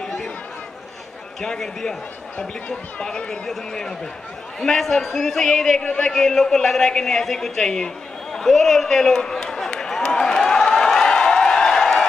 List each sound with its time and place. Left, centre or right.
1.4 s speech: centre
5.8 s speech: centre
6.1 s a sound: centre